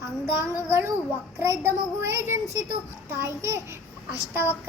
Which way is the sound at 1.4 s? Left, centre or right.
Right.